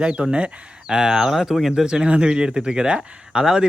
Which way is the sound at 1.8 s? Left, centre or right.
Right.